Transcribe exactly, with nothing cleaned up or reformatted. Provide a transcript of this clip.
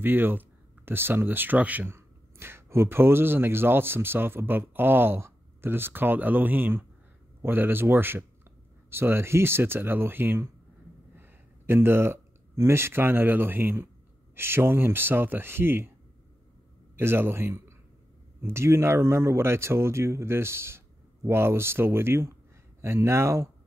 Revealed the son of destruction, who opposes and exalts himself above all that is called Elohim or that is worshipped, so that he sits at Elohim in the Mishkan of Elohim, showing himself that he is Elohim. Do you not remember what I told you this while I was still with you? And now